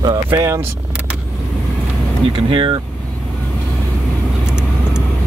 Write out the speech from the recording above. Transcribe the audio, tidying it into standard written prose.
Fans, you can hear.